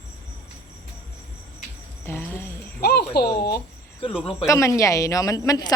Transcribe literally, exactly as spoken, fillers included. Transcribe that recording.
ได้ โอ้โห ก็หลุมลงไป ก็มันใหญ่เนาะมันมัน